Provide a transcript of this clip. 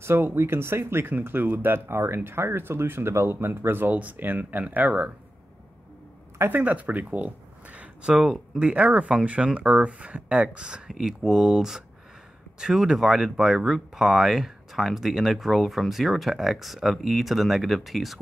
So we can safely conclude that our entire solution development results in an error. I think that's pretty cool. So the error function erf x equals 2 divided by root pi times the integral from 0 to x of e to the negative t squared.